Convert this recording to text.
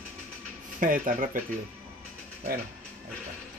Están repetidos. Bueno, ahí está.